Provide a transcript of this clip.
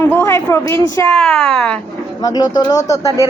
Buhay probinsya. Magluto-luto ta diri.